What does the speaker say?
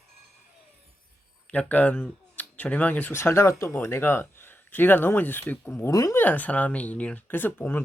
약간 저렴하게 살다가 또 뭐 내가 길가 넘어질 수도 있고 모르는 거잖아, 사람의 일을. 그래서 보험을.